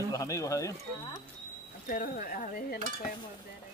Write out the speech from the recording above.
Los amigos ahí. Pero a veces los podemos ver.